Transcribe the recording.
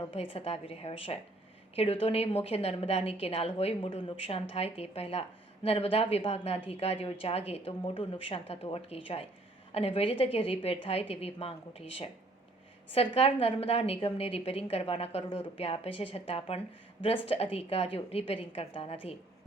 ભય સતાવી રહ્યો છે. ખેડૂતોને મુખ્ય નર્મદાની કેનાલ હોય, મોટું નુકસાન થાય તે પહેલા નર્મદા વિભાગના અધિકારીઓ જાગે તો મોટું નુકસાન થતું અટકી જાય અને વહેલી તકે રિપેર થાય તેવી માંગ ઉઠી છે. સરકાર નર્મદા નિગમને રિપેરિંગ કરવાના કરોડો રૂપિયા આપે છે, છતાં પણ ભ્રષ્ટ અધિકારીઓ રિપેરિંગ કરતા નથી.